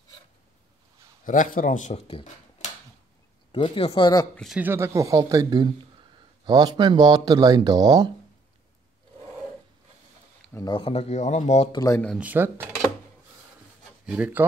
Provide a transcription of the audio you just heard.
Regteraansig teken. Dood eenvoudig, presies wat ek nog altyd doen. Daar's my waterlyn daar. En nou gaan ek die ander waterlyn insit. Hierdie kant.